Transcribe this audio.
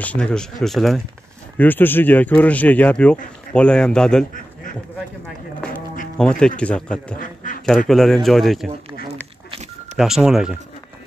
Shuni ko'rsalaring. Yurish turishiga, ko'rinishiga gap yo'q. Bola ham dadil. Ammo tekis haqiqatda. Korobkalari ham joyida ekan. Yaxshi mol ekan.